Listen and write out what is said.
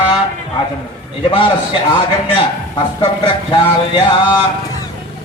యజమానస్య ఆగమ్య హస్తం ప్రక్షాళ్య.